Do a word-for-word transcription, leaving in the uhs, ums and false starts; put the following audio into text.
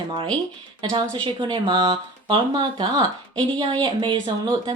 ပါတယ်။နှစ်ထောင့်ဆယ့်ရှစ်ခုနှစ်မှာ Walmart ကအိန္ဒိယရဲ့ Amazon လို့သတ်